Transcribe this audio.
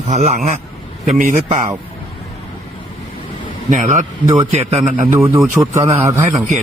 หันหลังอ่ะ จะมีหรือเปล่า เนี่ยแล้วดูเจตนาดูชุดก็นะครับให้สังเกต